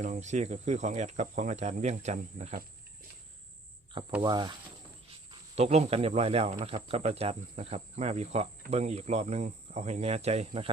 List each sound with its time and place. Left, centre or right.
0.0 s speech: right
4.2 s speech: centre